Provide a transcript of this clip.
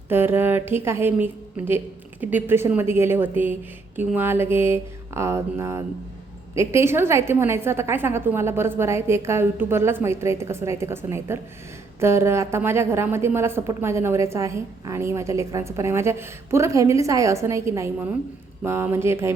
तर ठीक आहे, मी म्हणजे किती डिप्रेशनमध्ये गेले होते किंवा लगे एक टेन्शनच राहते म्हणायचं. आता काय सांगा तुम्हाला, बरंच बरं आहे ते एका यूट्यूबरलाच माहीत राहते कसं राहते कसं नाही. तर तर आता माझ्या घरामध्ये मला सपोर्ट माझ्या नवऱ्याचा आहे आणि माझ्या लेकरांचं पण आहे, माझ्या पूर्ण फॅमिलीच आहे, असं नाही की नाही म्हणून. म्हणजे.